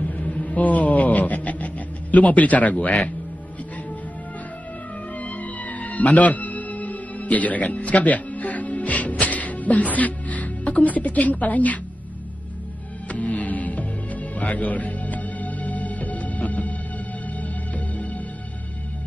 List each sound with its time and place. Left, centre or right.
0.0 s a sound: left
5.2 s music: left
13.1 s music: left